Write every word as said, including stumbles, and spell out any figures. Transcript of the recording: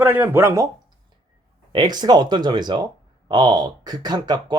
하려면 뭐랑 뭐? X가 어떤 점에서 어 극한값과.